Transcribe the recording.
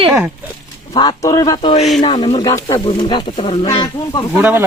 পাথরের পাথর না, এমন গাছ থাকবো, এমন গাছ থাকতে পারো না। গোড়া।